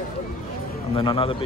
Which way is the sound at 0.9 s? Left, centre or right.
Centre.